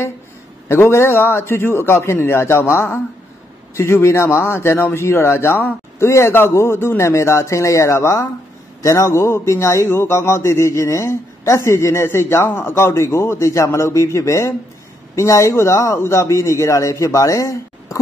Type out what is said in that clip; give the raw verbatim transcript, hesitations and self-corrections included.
ငကိုကလေးကချူချူအကောက်ဖြစ်နေတာကြောင့်ပါ။ချူချူဘေးနားမှာကျွန်တော်မရှိတော့တာကြောင့်သူ့ရဲ့အကောက်ကိုသူ့နာမည်သာချိန်လိုက်ရတာပါ။ကျွန်တော်ကိုပညာရေးကိုကောင်းကောင်းသိသိချင်းနဲ့တက်စေခြင်းနဲ့စိတ်ကြောင့်အကောက်တွေကိုသေချာမလုပ်ပေးဖြစ်ပဲပညာရေးကိုသာဦးစားပေးနေကြတာလည်းဖြစ်ပါတယ်။